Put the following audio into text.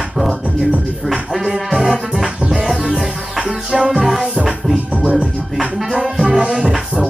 God to give me free. I live every day, every day. It's your life. So be whoever you be. And don't play. Live so.